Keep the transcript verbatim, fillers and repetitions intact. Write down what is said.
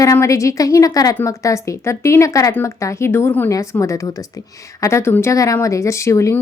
घरामध्ये जी काही नकारात्मकता असते तर ती नकारात्मकता ही दूर होण्यास मदत होत असते. आता तुमच्या घरामध्ये जर शिवलिंग.